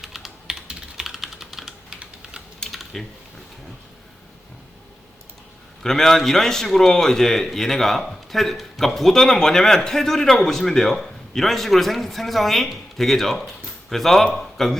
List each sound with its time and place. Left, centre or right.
0.0 s computer keyboard: centre
0.7 s typing: centre
1.9 s typing: centre
2.6 s typing: centre
5.8 s a man's voice: centre